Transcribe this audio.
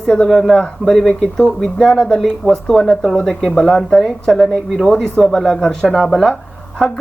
ಬರಿಬೇಕಿತ್ತು. ವಿಜ್ಞಾನದಲ್ಲಿ ವಸ್ತುವನ್ನು ತಳ್ಳೋದಕ್ಕೆ ಬಲ ಅಂತಾರೆ. ಚಲನೆ ವಿರೋಧಿಸುವ ಬಲ ಘರ್ಷಣಾ ಬಲ. ಹಗ್ಗ.